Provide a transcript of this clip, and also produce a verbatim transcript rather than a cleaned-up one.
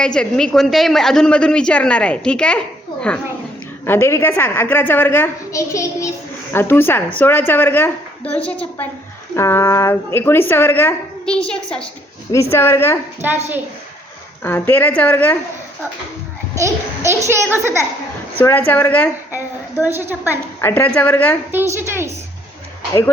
सांगायचे आहेत. मी कोणत्याही म- अधूनमधून विचारणार आहे, ठीक आहे? हां, अ, देविका सांग, अकराचा वर्ग. एकशे एकवीस. अ, तू सांग, सोळाचा वर्ग. दोनशे छप्पन. अ, एकोणीसचा वर्ग. तीनशे एकसष्ट. वीसचा वर्ग. चारशे. अ, तेराचा वर्ग. एक एकशे एकोणसत्तर. सोळाचा वर्ग. दोनशे छप्पन. अठराचा वर्ग. तीनशे चोवीस. एकोण.